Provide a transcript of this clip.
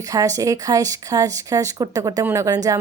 খাস এই খাস খাস খাস করতে করতে মনে করেন যে।